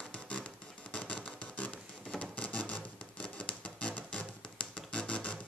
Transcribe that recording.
(no speech)